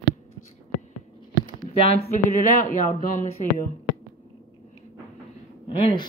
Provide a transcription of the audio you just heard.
If y'all ain't figured it out, y'all dumb as hell. And it's